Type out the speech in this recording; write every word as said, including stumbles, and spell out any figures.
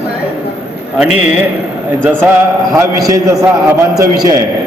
आणि जसा हा विषय, जसा आबांचा विषय आहे.